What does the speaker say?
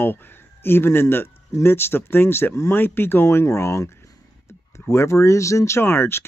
Even in the midst of things that might be going wrong, whoever is in charge.